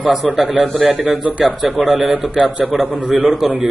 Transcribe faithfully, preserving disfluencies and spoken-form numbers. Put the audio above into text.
Password टाकल्यानंतर या ठिकाणी जो कॅप्चा कोड आलेला आहे तो कॅप्चा कोड आपण रिलोड करून घेऊया.